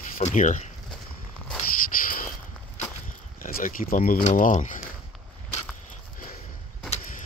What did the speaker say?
From here, as I keep on moving along.